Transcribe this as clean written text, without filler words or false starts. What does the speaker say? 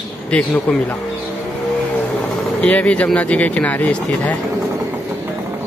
देखने को मिला। यह भी जमुना जी के किनारे स्थित है।